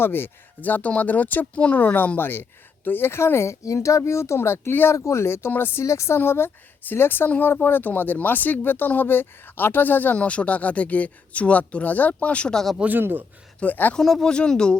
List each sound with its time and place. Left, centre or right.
0.0 s speech: left
2.1 s speech: left
4.4 s speech: left
5.0 s speech: left
5.5 s a woman's voice: left
5.8 s speech: left
6.1 s a woman's voice: left
10.2 s speech: left
12.7 s speech: right
13.0 s a man's voice: right
13.6 s speech: left
14.0 s speech: centre
14.3 s speech: centre